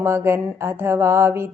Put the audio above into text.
മകൻ അഥവാ.